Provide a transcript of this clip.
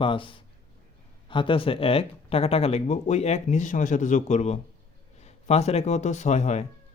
5, হাতে আছে 1, টাকা টাকা লিখবো, ওই 1 নিচের সংখ্যার সাথে যোগ করব। 5 এর 1 কত? 6 হয়।